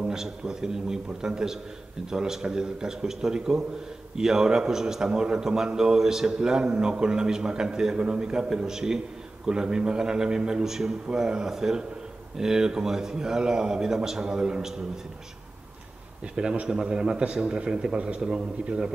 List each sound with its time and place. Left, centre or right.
0.0 s a man's voice: centre
16.3 s a man's voice: centre